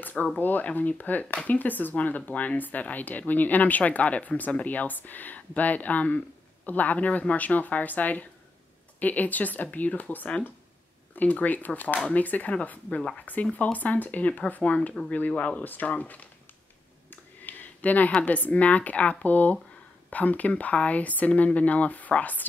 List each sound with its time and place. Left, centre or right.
0.0 s speech: left
17.1 s a sound: left
18.2 s speech: left